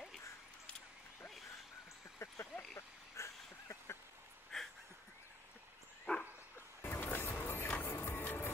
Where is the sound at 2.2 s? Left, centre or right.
Left.